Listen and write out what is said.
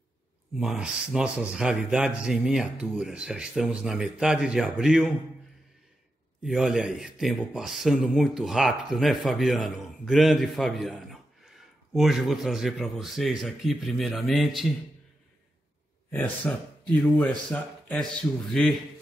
Umas nossas raridades em miniaturas. Já estamos na metade de abril e olha aí, tempo passando muito rápido, né, Fabiano? Grande Fabiano. Hoje eu vou trazer para vocês aqui, primeiramente, essa perua, essa SUV.